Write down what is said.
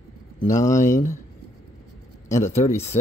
9, and a 36.